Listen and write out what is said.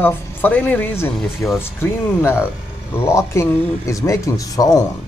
For any reason, if your screen locking is making sound,